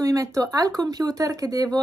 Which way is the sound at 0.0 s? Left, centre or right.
Right.